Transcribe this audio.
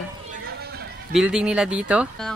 Building nila dito.